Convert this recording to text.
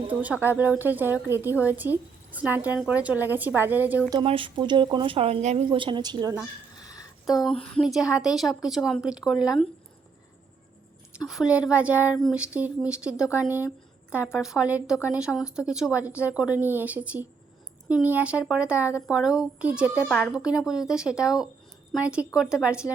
তো সকালবেলা উঠে যাই হোক রেডি হয়েছি, স্নান টান করে চলে গেছি বাজারে। যেহেতু আমার পুজোর কোনো সরঞ্জামই গোছানো ছিল না, তো নিজে হাতেই সব কিছু কমপ্লিট করলাম। ফুলের বাজার, মিষ্টির দোকানে, তারপর ফলের দোকানে সমস্ত কিছু বাজার টাজার করে নিয়ে এসেছি। নিয়ে আসার পরে তারপরেও কি যেতে পারবো কি না পুজোতে সেটাও মানে ঠিক করতে পারছিলাম।